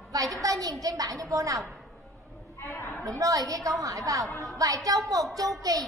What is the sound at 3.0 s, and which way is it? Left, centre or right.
A woman's voice, right.